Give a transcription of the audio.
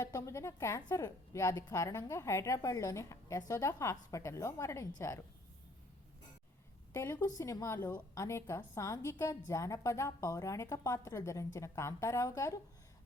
9న cancer వ్యాధి కారణంగా హైదరాబాద్లోని యశోద హాస్పిటల్లో మరణించారు. తెలుగు సినిమాలో అనేక సాంఘిక, జానపద, పౌరాణిక పాత్రలు ధరించిన కాంతారావు గారు.